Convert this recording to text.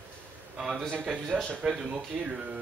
Un deuxième cas d'usage, ça peut être de moquer le